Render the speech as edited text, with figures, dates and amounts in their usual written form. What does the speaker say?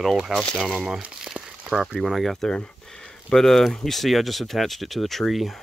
Old house down on my property when I got there. But you see, I just attached it to the tree.